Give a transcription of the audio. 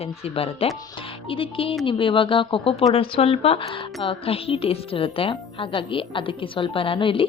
ಬರುತ್ತೆ. ಇದಕ್ಕೆ ನೀವು ಇವಾಗ ಕೊಕೊ ಪೌಡರ್ ಸ್ವಲ್ಪ ಕಹಿ ಟೇಸ್ಟ್ ಇರುತ್ತೆ, ಹಾಗಾಗಿ ಅದಕ್ಕೆ ಸ್ವಲ್ಪ ನಾನು ಇಲ್ಲಿ.